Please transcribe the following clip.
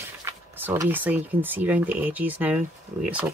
So obviously you can see around the edges now where it's all